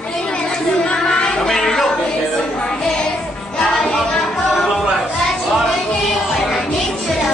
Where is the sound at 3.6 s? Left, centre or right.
Centre.